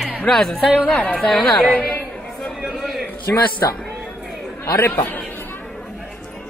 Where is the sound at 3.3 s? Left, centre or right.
Left.